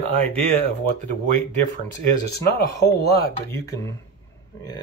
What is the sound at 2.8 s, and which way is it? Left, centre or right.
Speech, left.